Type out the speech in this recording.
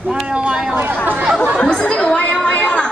不是这个哇呀哇呀啦。